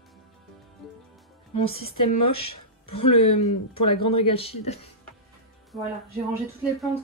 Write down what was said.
Mon système moche pour la grande Regal Shield. Voilà, j'ai rangé toutes les plantes.